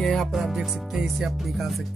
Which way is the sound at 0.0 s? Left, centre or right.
Centre.